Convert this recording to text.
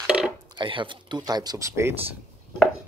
I have two types of spades.